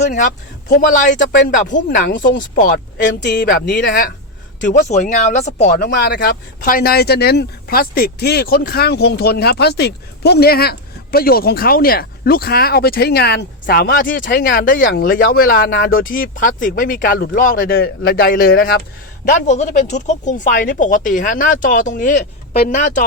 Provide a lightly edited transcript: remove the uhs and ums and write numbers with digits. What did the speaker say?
ขึ้นครับพวงมาลัยจะเป็นแบบหุ้มหนังทรงสปอร์ต AMG แบบนี้นะฮะถือว่าสวยงามและสปอร์ตมากๆนะครับ ภายในจะเน้นพลาสติกที่ค่อนข้างคงทนครับ พลาสติกพวกนี้ฮะประโยชน์ของเขาเนี่ยลูกค้าเอาไปใช้งาน สามารถที่จะใช้งานได้อย่างระยะเวลานานโดยที่พลาสติกไม่มีการหลุดลอกใดๆเลยนะครับ ด้านบนก็จะเป็นชุดควบคุมไฟนี่ปกติฮะหน้าจอตรงนี้เป็นหน้าจอ